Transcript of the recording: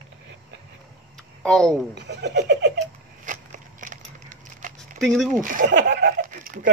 Oh. Sting tu.